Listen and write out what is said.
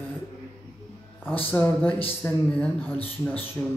Hastalarda istenmeyen halüsinasyon.